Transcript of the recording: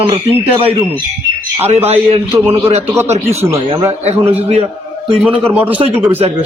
আমরা তিনটা বাইরুমু। আরে ভাই, এর তো মনে কর এত কথার কিছু নয়। আমরা এখন হচ্ছে তুই মনে কর মোটর সাইকেল কবি।